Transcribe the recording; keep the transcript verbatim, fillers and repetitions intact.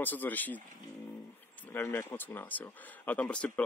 Se to řeší, nevím jak moc u nás, jo. Ale tam prostě